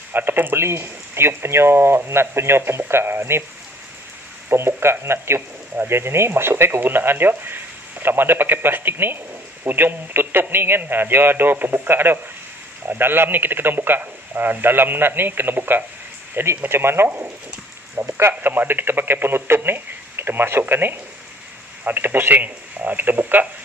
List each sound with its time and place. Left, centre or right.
0.1 s speech: right
4.5 s speech: right
6.8 s speech: right